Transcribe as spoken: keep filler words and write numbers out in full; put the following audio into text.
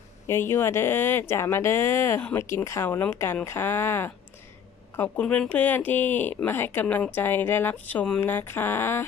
ยั่วๆเด้อจ้ามาเด้อมากินข้าวนำกันค่ะ ขอบคุณเพื่อนๆที่มาให้กำลังใจและรับชมนะคะ